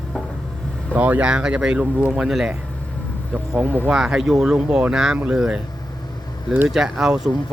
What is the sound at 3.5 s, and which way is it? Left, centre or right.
Speech, right.